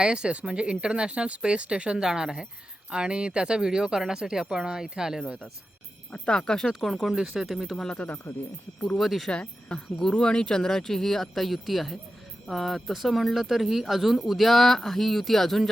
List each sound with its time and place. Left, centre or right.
0.0 s speech: centre
6.1 s speech: centre
6.7 s speech: centre
7.8 s speech: centre
8.3 s speech: left
9.0 s speech: centre
9.3 s speech: centre